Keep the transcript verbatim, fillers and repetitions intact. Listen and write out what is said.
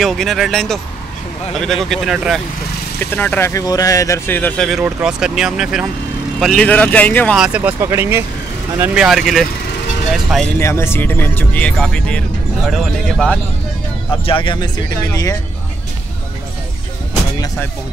होगी ना red line. तो अभी देखो कितना ट्रैफिक कितना ट्रैफिक हो रहा है इधर से इधर से। अभी रोड क्रॉस करनी है हमने, फिर हम पल्ली तरफ जाएंगे, वहाँ से बस पकड़ेंगे आनंद विहार के लिए। गाइस फाइनली हमें सीट मिल चुकी है, काफ़ी देर खड़े होने के बाद अब जाके हमें सीट मिली है। बंगला साहिब पहुँच।